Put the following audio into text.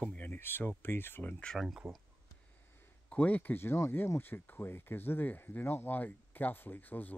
Come here and it's so peaceful and tranquil. Quakers, you don't hear much of Quakers, do they? They're not like Catholics, us.